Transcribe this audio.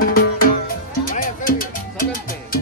Vaya, Sergio, excelente.